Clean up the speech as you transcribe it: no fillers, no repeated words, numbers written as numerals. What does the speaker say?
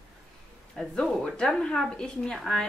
So, dann habe ich mir ein